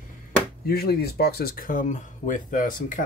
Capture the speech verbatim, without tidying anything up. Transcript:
Usually these boxes come with uh, some kind